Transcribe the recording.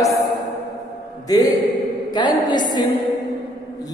They can be seen.